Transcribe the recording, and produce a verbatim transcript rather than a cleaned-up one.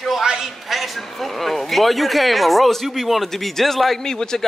Yo, I eat passion fruit. Oh, boy, you came a roast. You be wanting to be just like me with your.